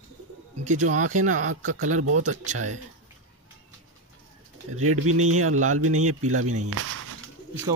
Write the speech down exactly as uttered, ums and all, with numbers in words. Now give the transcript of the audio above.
इनकी जो आँख है ना, आँख का कलर बहुत अच्छा है, रेड भी नहीं है और लाल भी नहीं है, पीला भी नहीं है। इसका।